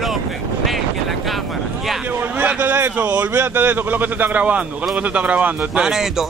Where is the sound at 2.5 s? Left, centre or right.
Right.